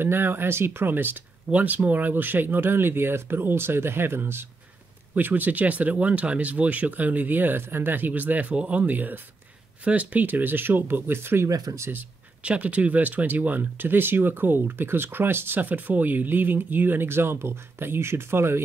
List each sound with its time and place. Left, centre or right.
0.0 s speech: right
5.1 s speech: right
11.4 s speech: right
12.4 s speech: right